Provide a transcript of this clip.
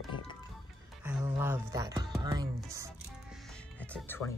I love that Heinz. That's at 20.